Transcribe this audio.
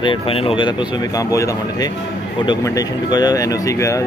Rate final हो गया था, पर उसमें भी काम बहुत ज़्यादा होने थे और डॉक्यूमेंटेशन भी NOC वगैरह।